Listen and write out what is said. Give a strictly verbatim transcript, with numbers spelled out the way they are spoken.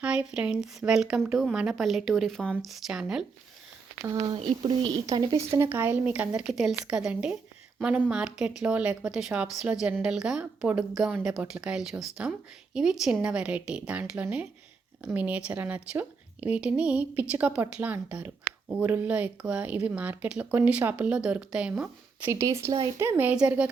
Hi friends, welcome to మన పల్లెటూరి forms channel. ఇప్పుడు ఈ కనిపిస్తున్న కాయలు మీకు అందరికీ తెలుసు కదండి. మనం మార్కెట్లో లేకపోతే షాప్స్లో జనరల్గా పొడుగ్గా ఉండే పొట్లకాయలు చూస్తాం. ఇవి చిన్న వెరైటీ, దాంట్లోనే మినియేచర్ అనొచ్చు. వీటిని పిచ్చుక పొట్ల అంటారు. ఊరుల్లో ఎక్కువ ఇవి మార్కెట్లో కొన్ని షాపుల్లో దొరుకుతాయేమో, సిటీస్లో అయితే మేజర్గా.